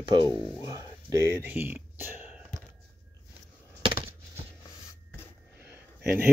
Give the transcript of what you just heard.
Dead Heat. And